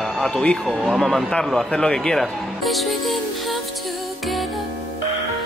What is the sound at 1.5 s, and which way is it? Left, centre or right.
Speech, centre.